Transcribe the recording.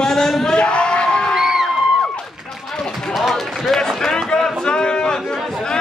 Bestikkelse!